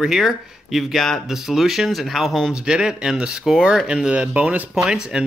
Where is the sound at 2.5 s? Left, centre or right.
Centre.